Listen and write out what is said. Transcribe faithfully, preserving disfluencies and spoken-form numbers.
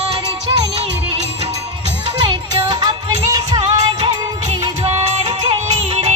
चली रे, मैं तो अपने साजन के द्वार चली रे।